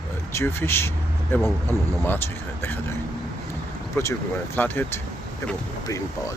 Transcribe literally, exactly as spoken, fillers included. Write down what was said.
জিওফিশ এবং অন্যান্য মাছ এখানে দেখা যায়। প্রচুর পরিমাণে ফ্ল্যাটহেড এবং ব্রিম পাওয়া।